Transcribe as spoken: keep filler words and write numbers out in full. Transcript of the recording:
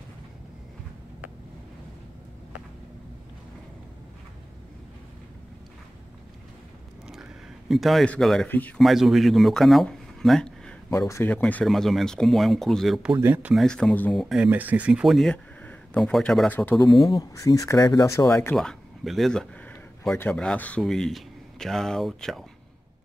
Então é isso, galera. Fique com mais um vídeo do meu canal, né? Agora vocês já conheceram mais ou menos como é um cruzeiro por dentro, né? Estamos no M S C Sinfonia. Então, um forte abraço pra todo mundo. Se inscreve e dá seu like lá, beleza? Forte abraço e tchau, tchau.